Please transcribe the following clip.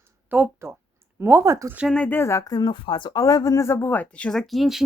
Тобто мова тут вже не йде за активну фазу, але ви не забувайте, що закінчення.